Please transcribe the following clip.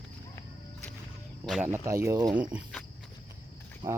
Wala na tayong.